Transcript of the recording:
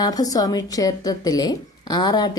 പത്മനാഭസ്വാമി ക്ഷേത്രത്തിലെ ആറാട്ടിന്.